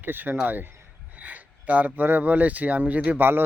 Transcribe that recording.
কিছু নয়। তারপরে বলেছি আমি যদি ভালো।